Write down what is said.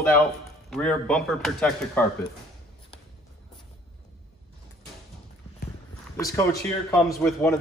Out rear bumper protector carpet. This coach here comes with one of